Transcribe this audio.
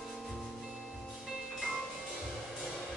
(no speech)